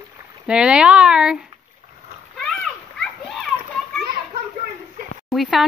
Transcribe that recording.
There they are. Hey, up here, Yeah, come join the sit. We found